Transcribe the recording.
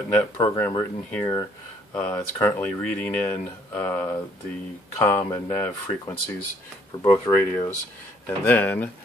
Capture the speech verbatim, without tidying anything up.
Net program written here. Uh, it's currently reading in uh, the COM and nav frequencies for both radios, and then